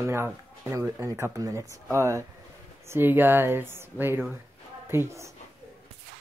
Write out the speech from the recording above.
Coming out in a couple minutes. See you guys later. Peace.